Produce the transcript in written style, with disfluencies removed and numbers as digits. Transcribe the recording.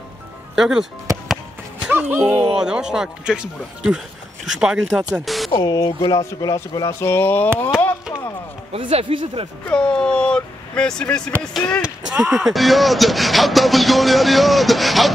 Ja, okay, los. Oh, der war stark. Jackson, Bruder. Du Spargel-Tarzan. Oh, Golazo, Golazo, Golazo. Hoppa. Was ist der? Füße treffen. Goal. Messi, Messi, Messi. رياض حطها في الجول يا رياض.